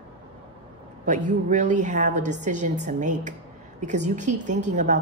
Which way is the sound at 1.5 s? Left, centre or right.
Right.